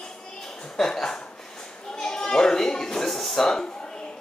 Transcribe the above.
What are these? Is this a sun?